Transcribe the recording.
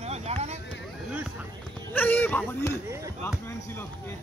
ছিল।